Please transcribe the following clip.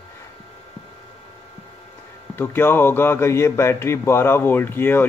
तो क्या होगा अगर ये बैटरी 12 वोल्ट की है और